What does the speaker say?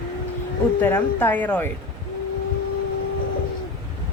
ഉത്തരം തൈറോയിഡ്.